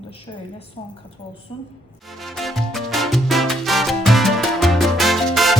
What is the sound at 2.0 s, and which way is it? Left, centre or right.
Salsa music, centre.